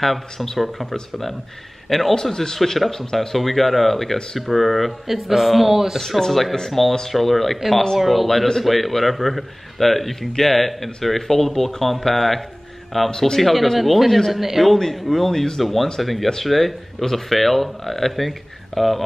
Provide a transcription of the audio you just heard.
Have some sort of comforts for them. And also just switch it up sometimes. So we got a super. It's the smallest stroller. It's like the smallest stroller like possible, lightest weight, whatever that you can get, and it's very foldable, compact. So we'll see how it goes. We only used it once, I think, yesterday. It was a fail, I think.